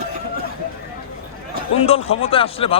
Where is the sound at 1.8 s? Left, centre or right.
Centre.